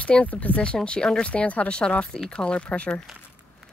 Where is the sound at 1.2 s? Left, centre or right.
Left.